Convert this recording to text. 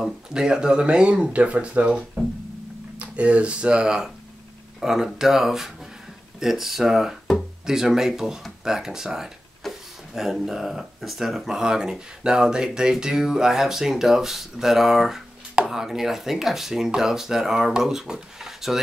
The main difference, though, is on a Dove, it's these are maple back and side, and instead of mahogany. Now they do, I have seen doves that are mahogany, and I think I've seen doves that are rosewood. So